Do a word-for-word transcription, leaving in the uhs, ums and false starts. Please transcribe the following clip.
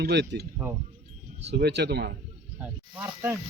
पळते. हो. शुभेच्छा तुम्हाला. मारताय.